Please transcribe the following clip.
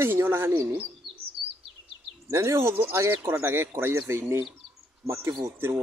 Hinya ona hanini, na nĩ ũhũthũ agekora ndagekora irebe-inĩ makĩbũtĩrwo.